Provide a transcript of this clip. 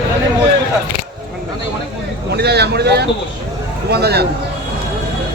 মনিদা যান, মনিদা যান, সুমনদা যান।